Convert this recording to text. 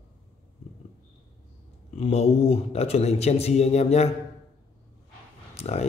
MU đã chuyển thành Chelsea anh em nhé. Đấy.